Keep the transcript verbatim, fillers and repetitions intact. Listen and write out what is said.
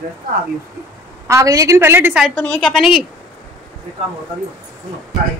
आ गई उसकी। आ गई, लेकिन पहले डिसाइड तो नहीं है क्या पहनेगी। एक काम और करियो, सुनो।